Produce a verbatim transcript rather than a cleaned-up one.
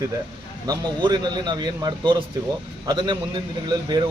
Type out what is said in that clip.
ಇದೆ. ನಮ್ಮ ಊರಿನಲ್ಲಿ ನಾವು ಏನು ಮಾಡಿ ತೋರಿಸ್ತೀವೋ ಅದನ್ನೇ ಮುಂದಿನ ದಿನಗಳಲ್ಲಿ ಬೇರೆ.